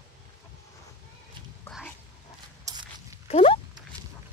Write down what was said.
Go ahead. Come on.